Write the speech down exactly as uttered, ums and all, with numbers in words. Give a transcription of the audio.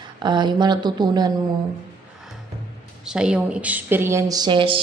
Uh, yung mga natutunan mo sa iyong experiences.